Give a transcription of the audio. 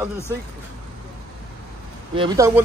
Under the seat. Yeah, we don't want.